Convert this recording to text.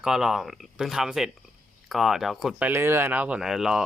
ก็ลองเพิ่งทำเสร็จ ก็เดี๋ยวขุดไปเรื่อยๆนะครับผมเดี๋ยวรอ